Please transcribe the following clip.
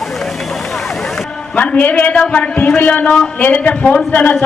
మనం ఏవేదో మన టీవీలోనో లేదంటే ఫోన్స్లోనో.